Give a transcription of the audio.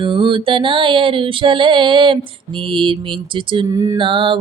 నూతన యెరూషలేం నిర్మించుచున్నావు.